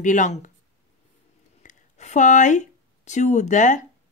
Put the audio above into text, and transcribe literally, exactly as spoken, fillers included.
Belong. Phi to the.